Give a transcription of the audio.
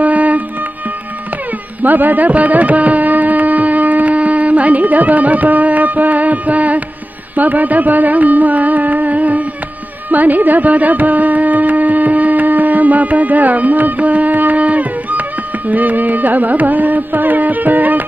మ ప the ప the ప మ ని the ప మ ప ప ప మ ప the ప the మ మ ని the ప the ప మ ప గ మ ప రే గ మ ప ప ప.